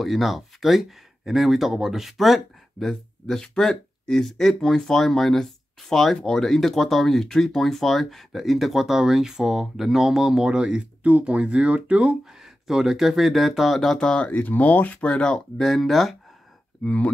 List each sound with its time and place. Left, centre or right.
0.0 s speech: centre
2.9 s speech: centre; by 12.2 s right
12.6 s speech: centre
13.9 s speech: left
14.3 s speech: left
15.5 s speech: centre
16.8 s speech: left